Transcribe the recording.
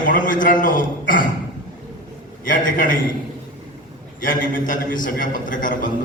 म्हणून मित्रांनो, या ठिकाणी या निमित्ताने मी सगळ्या पत्रकार बंधू.